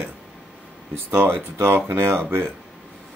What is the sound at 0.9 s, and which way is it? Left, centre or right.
Speech, right.